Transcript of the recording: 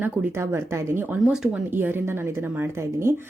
ಕುಡಿತಾ ಬರ್ತಾ ಇದ್ದೀನಿ. ಆಲ್ಮೋಸ್ಟ್ 1 ಇಯರಿಂದ ನಾನು ಇದನ್ನು ಮಾಡ್ತಾ ಇದ್ದೀನಿ.